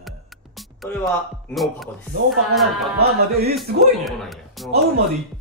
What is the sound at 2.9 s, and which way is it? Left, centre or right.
Music, right.